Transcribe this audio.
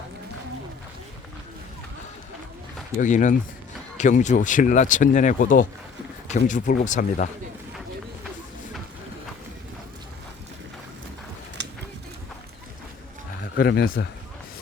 여기는 경주 신라 천년의 고도 경주 불국사입니다. 그러면서.